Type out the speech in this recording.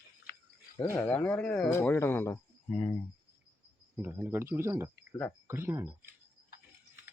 അതാണ് പറഞ്ഞത്. കോഴി കിടക്കണുണ്ടോ? ഉണ്ടോ? അതിനെ കടിച്ചു പിടിച്ചോണ്ടോ? ഉണ്ടോ? കടിക്കണുണ്ടോ?